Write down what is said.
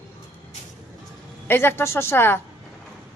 এই যে একটা শসা।